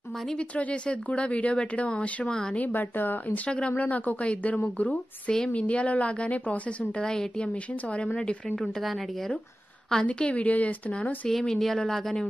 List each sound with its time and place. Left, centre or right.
0.4 s speech: left
2.6 s a woman's voice: left
3.4 s a woman's voice: left
4.2 s speech: left
7.1 s speech: centre
10.0 s speech: left
11.2 s speech: centre